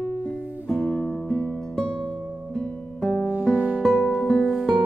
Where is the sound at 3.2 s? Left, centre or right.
Right.